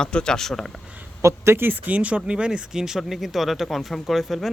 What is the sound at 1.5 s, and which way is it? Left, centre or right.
Speech, right.